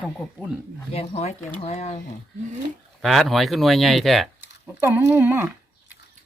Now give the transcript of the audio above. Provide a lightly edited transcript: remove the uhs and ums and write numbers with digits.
ต้องขอบปุ่น แกงหอยแกงหอยเอา ปาดหอยขึ้นหน่วยใหญ่แท้ ต้องมันงุ่มอ่ะ